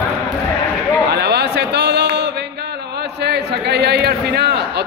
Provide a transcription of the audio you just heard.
A la base todo, venga a la base, sacáis ahí al final.